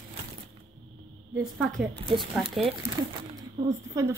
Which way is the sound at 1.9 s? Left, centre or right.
Right.